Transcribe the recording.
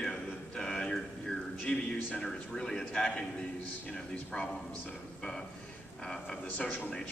That your GBU center is really attacking these, these problems of the social nature.